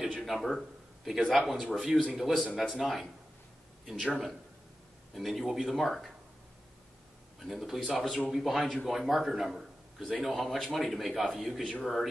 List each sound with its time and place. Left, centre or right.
0.1 s a man's voice: centre
7.3 s a man's voice: centre